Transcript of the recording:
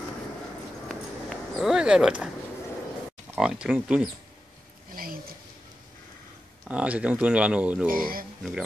Oi, garota. Ó, entrou no túnel. Ela entra. Ah, você tem um túnel lá no.